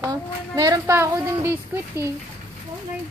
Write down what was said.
Meron pa ako din biscuit eh.